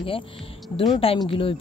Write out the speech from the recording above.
है, दोनों टाइम गिलोय।